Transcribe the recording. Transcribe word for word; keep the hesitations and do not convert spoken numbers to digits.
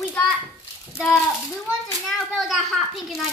We got the blue ones, and now Bella got hot pink, and I